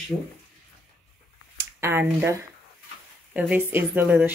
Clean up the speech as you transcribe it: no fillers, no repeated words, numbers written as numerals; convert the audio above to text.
And this is the little